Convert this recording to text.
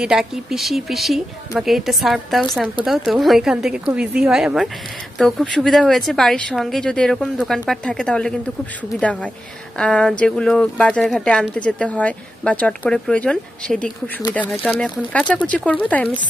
ডাকি পিসি পিসি আমাকে এটা সার্ফ দাও, শ্যাম্পু দাও, তো এখান থেকে খুব ইজি হয় আমার। তো খুব সুবিধা হয়েছে, বাড়ির সঙ্গে যদি এরকম দোকানপাট থাকে তাহলে কিন্তু খুব সুবিধা হয়, যেগুলো বাজারঘাটে আনতে যেতে হয় বা চট করে প্রয়োজন, সেদিকে খুব সুবিধা হয়। তো আমি এখন কাচাকুচি করবো, তাই আমি